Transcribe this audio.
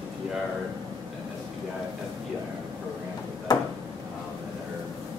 CPR, SBIR programs with that, that are